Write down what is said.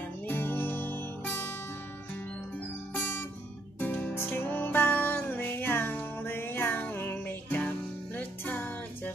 นี้ ถึงบ้านหรือยังหรือยังไม่กลับหรือเธอจะ